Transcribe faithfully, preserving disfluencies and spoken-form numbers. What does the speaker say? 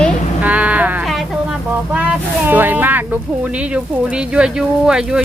อ่า ลูกชายโทรมาบอกว่าพี่แอน สวยมากดูภูนี้ดูภูนี้ยั่วยั่วยั่ว.